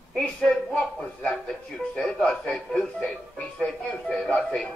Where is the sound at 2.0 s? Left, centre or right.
Centre.